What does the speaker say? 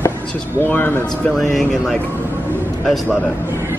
It's just warm and it's filling and I just love it.